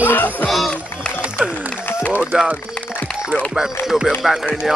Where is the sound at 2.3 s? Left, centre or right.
Right.